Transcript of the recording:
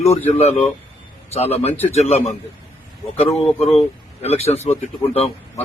నెల్లూరు జిల్లాలో చాలా మంచి జిల్లా మంది. ఒకరు ఒకరు ఎలక్షన్స్ లో తిట్టుకుంటాం.